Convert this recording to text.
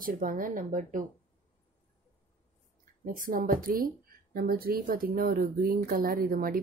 வச்சுருப்பாங்க. Number 2. Next number 3. Number 3 பார்த்தீங்கன்னா ஒரு க்ரீன் கலர். இது மடி.